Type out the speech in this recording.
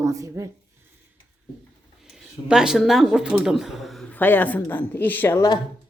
Gibi. Taşından kurtuldum. Fayansından. İnşallah.